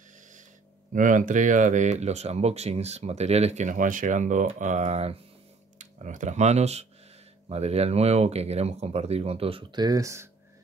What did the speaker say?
Nueva entrega de los unboxings, materiales que nos van llegando a nuestras manos, material nuevo que queremos compartir con todos ustedes.